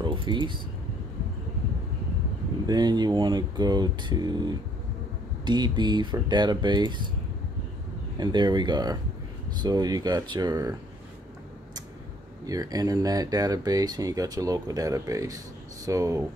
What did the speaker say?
Trophies. Then you want to go to DB for database, and there we go. So you got your internet database and you got your local database. So